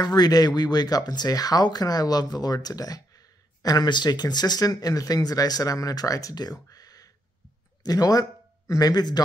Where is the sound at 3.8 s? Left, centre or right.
Left.